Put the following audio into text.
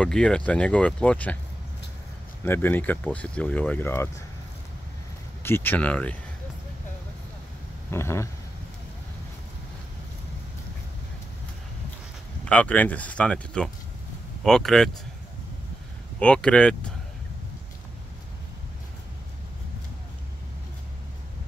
Gireta njegove ploče, ne bi nikad posjetili ovaj grad. Kitchenery. A okrenite se, stanite tu. Okret. Okret.